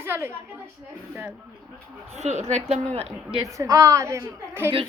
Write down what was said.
Güzel oyun. Güzel. Su reklamı geçsene. Abim telif.